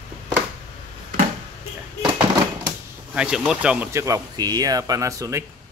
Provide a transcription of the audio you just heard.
2,1 triệu cho một chiếc lọc khí Panasonic.